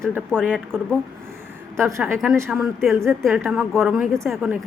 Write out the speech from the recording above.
তেলটা পরে অ্যাড করব। তারপর এখানে সামান্য তেল, যে তেলটা আমার গরম হয়ে গেছে, এখন এখানে।